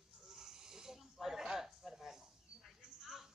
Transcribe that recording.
Spider-Man.